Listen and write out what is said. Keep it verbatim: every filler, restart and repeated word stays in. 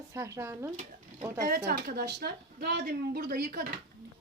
Sahra'nın odası. Evet arkadaşlar. Daha demin burada yıkadık.